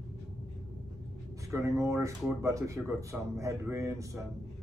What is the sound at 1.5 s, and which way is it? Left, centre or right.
Speech, centre.